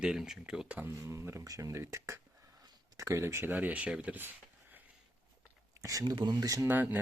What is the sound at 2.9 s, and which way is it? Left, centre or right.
Speech, right.